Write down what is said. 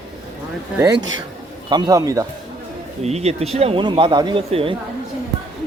Thank you. 감사합니다. 이게 또 시장 오는 맛 아니겠어요?